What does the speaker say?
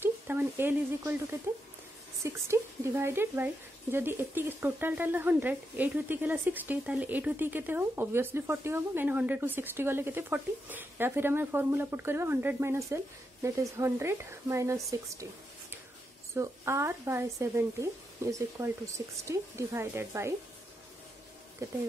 ତାମାନେ L is equal to କେତେ? 60 divided by, ଯଦି ଏତିକି ଟୋଟାଲଟା ହେଲା 100, ଏଇଠୁ ଏତିକି ହେଲା 60, ତାହେଲେ ଏଇଠୁ ଏତିକି କେତେ ହେବ? ଅବଭିୟସଲି 40 ହେବ, କାହିଁକିନା 100ରୁ 60 ଗଲେ କେତେ? 40। या फिर ଆମେ ଫର୍ମୁଲା ପୁଟ୍ କରିବା, 100 minus L, that is 100 minus 60. So R by 70 is equal to 60 divided by କେତେ?